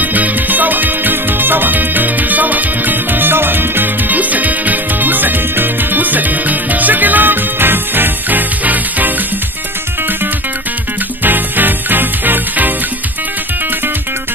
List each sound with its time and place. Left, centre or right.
0.0 s music: right
11.2 s music: right